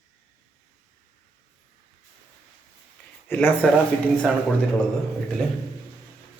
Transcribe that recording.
എല്ലാ സെറ ഫിറ്റിങ്സാണ് കൊടുത്തിട്ടുള്ളത് വീട്ടിൽ.